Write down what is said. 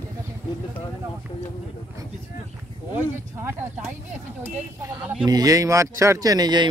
নিজেই মাছ ছাড়ছে, নিজেই।